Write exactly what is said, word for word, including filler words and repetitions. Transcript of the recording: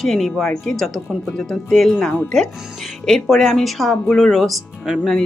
নিব আর কি, যতক্ষণ পর্যন্ত তেল না উঠে। এরপরে আমি সবগুলো রোস্ট মানে।